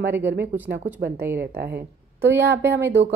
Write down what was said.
हमारे घर में कुछ ना कुछ बनता ही रहता है। तो यहाँ पे हमें 2 कप।